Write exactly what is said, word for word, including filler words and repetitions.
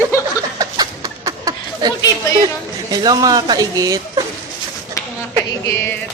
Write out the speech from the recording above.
Makita yun, oh. Hello mga kaigit. Mga kaigit.